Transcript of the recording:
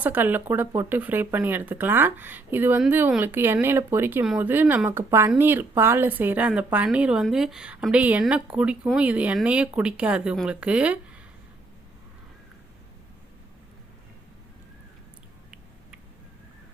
தோசைக்கல்லில் கூட போட்டு ஃப்ரை பண்ணி எடுத்துக்கலாம். இது வந்து உங்களுக்கு எண்ணெயில் பொரிக்கும் போது நமக்கு பன்னீர் பாலில் செய்கிற அந்த பன்னீர் வந்து அப்படியே எண்ணெய் குடிக்கும். இது எண்ணெயே குடிக்காது உங்களுக்கு.